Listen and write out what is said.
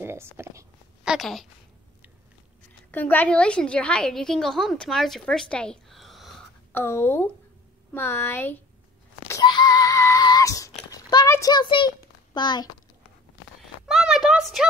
It is. Okay. Okay. Congratulations, you're hired. You can go home. Tomorrow's your first day. Oh my gosh! Bye, Chelsea. Bye. Mom, my boss, Chelsea.